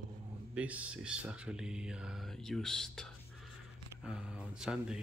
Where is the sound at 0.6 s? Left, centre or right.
Centre.